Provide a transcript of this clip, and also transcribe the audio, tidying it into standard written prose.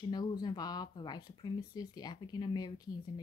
You know who's involved, the white supremacists, the African Americans, and the